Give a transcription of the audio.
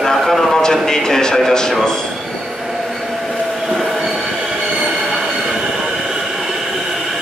中野の順に停車いたします。